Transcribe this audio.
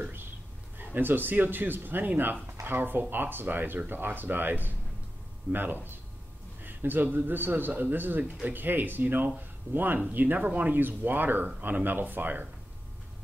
And so CO2 is plenty enough powerful oxidizer to oxidize metals. And so this is a case, you know, one, you never want to use water on a metal fire.